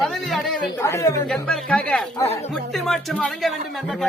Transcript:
பதவி அடைய வேண்டும் என்பதற்காக முக்தி மாற்றம் வழங்க வேண்டும் என்பதற்காக.